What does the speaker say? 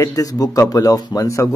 Read this book couple of months ago.